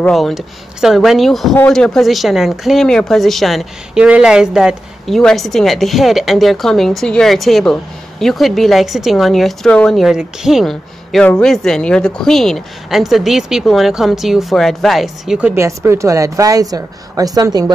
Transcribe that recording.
Around. So when you hold your position and claim your position, you realize that you are sitting at the head and they're coming to your table. You could be like sitting on your throne, you're the king, you're risen, you're the queen. And so these people want to come to you for advice. You could be a spiritual advisor or something. But